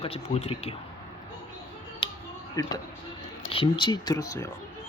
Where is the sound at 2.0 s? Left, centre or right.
Centre.